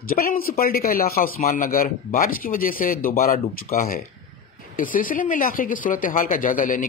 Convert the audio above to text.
जपली म्युनिसिपैलिटी का इलाका उस्मान नगर बारिश की वजह से दोबारा डूब चुका है। इस सिलसिले में इलाके की सूरत हाल का जायजा लेने।